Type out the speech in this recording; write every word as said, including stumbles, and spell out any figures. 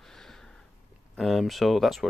Um, so that's what.